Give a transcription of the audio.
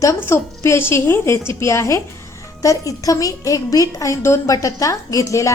एकदम सोपी अशी ही रेसिपी आहे. तर इथं मी एक बीट आणि 2 बटाटा घेतलेला.